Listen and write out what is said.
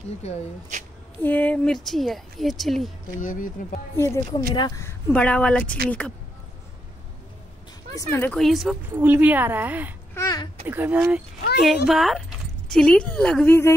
ये क्या है? ये मिर्ची है, ये चिली। तो ये भी इतनी। ये देखो मेरा बड़ा वाला चिली का, इसमें देखो इसमें फूल भी आ रहा है। हाँ। देखो एक बार चिली लग भी गई।